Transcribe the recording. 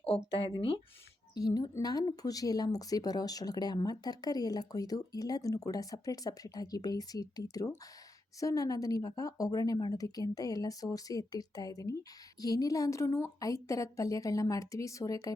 ಹೋಗ್ತಾ ಇದ್ದೀನಿ. ಇನ್ನು ನಾನು ಪೂಜೆ ಎಲ್ಲ ಮುಗಿಸಿ ಬರೋ ಅಷ್ಟರೊಳಗಡೆ ಅಮ್ಮ ತರಕಾರಿ ಎಲ್ಲ ಕೊಯ್ದು ಎಲ್ಲದನ್ನು ಕೂಡ ಸಪ್ರೇಟ್ ಸಪ್ರೇಟಾಗಿ ಬೇಯಿಸಿ ಇಟ್ಟಿದ್ದರು. ಸೊ ನಾನು ಅದನ್ನು ಇವಾಗ ಒಗ್ಗರಣೆ ಮಾಡೋದಕ್ಕೆ ಅಂತ ಎಲ್ಲ ಸೋರಿಸಿ ಎತ್ತಿಡ್ತಾ ಇದ್ದೀನಿ. ಏನಿಲ್ಲ ಅಂದ್ರೂ 5 ಥರದ ಪಲ್ಯಗಳನ್ನ ಮಾಡ್ತೀವಿ. ಸೋರೆಕಾಯಿ.